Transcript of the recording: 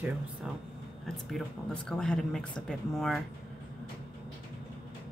Too, so that's beautiful. Let's go ahead and mix a bit more.